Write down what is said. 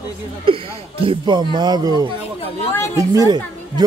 ¡Qué pamado! Y mire, yo.